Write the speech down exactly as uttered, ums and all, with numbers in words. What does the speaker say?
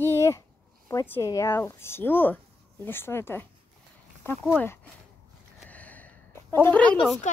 И потерял силу. Или что это такое? Он прыгнул.